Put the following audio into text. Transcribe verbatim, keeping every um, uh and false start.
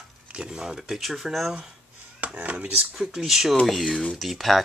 Get him out of the picture for now. And let me just quickly show you the pack.